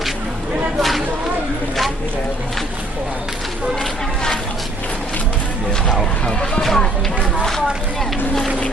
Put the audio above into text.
เดี๋ยวเข้า